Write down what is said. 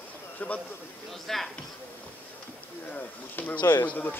Trzeba... Nie, musimy Co jest? Do.